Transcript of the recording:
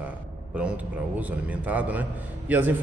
Pronto para uso, alimentado, né? E as